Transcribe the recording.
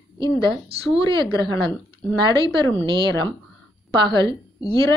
இந்த சூரிய கிரகணம் நடைபெறும் நேரம் பகல்